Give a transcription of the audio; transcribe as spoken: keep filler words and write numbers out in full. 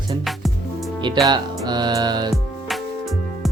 এটা।